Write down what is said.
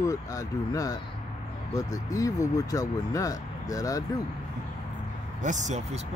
I do not, but the evil which I would not, that I do. That's self-explanatory.